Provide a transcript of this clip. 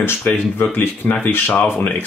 Entsprechend wirklich knackig scharf und eine